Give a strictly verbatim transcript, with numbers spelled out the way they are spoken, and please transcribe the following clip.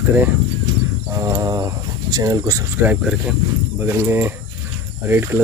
करें चैनल को सब्सक्राइब करके बगल में रेड कलर।